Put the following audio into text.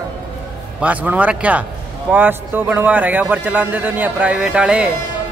पास बनवा रखा? पास तो बनवा रखा पर चलाते तो नहीं है प्राइवेट वाले।